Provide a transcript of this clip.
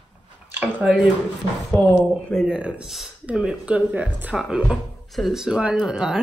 I'm gonna leave it for 4 minutes. Let me go get a timer. So this is what I look like.